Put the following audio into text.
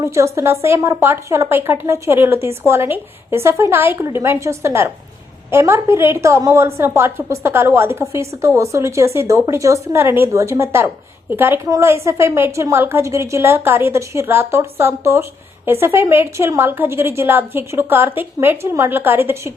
చేస్తున్న సీఎంఆర్ పాఠశాలపై కఠిన చర్యలు తీసుకోవాలని ఎస్ఎఫ్ఐ నాయకులు డిమాండ్ చేస్తున్నారు. ఎంఆర్పీ రేటుతో అమ్మవలసిన పాఠ్య పుస్తకాలు అధిక ఫీజుతో వసూలు చేసి దోపిడీ చేస్తున్నారని ధ్వజమెత్తారు. ఈ కార్యక్రమంలో ఎస్ఎఫ్ఐ మేడ్చల్ మల్కాజ్గిరి జిల్లా కార్యదర్శి రాథోడ్ సంతోష్, ఎస్ఎఫ్ఐ మేడ్చల్ మల్కాజ్గిరి జిల్లా అధ్యక్షుడు కార్తిక్, మేడ్చల్ మండల కార్యదర్శి.